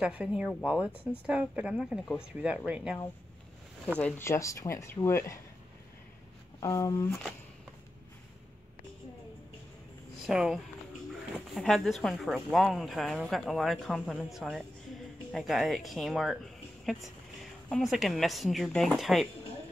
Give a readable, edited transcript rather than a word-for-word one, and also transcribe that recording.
Stuff in here, wallets and stuff, but I'm not going to go through that right now because I just went through it. So I've had this one for a long time. I've gotten a lot of compliments on it. I got it at Kmart. It's almost like a messenger bag type.